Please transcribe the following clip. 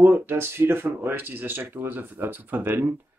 Dass viele von euch diese Steckdose dazu verwenden,